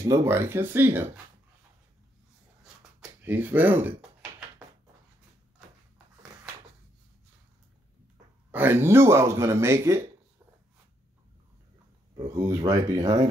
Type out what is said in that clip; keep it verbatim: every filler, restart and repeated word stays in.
Nobody can see him. He found it. I knew I was gonna make it. But who's right behind?